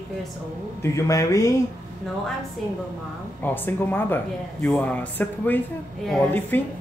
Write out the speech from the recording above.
Years old. Do you marry? No, I'm single mom. Oh, single mother. Yes. You are separated or living?